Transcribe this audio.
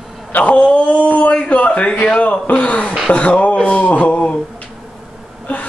Oh my god, thấy chưa? Oh.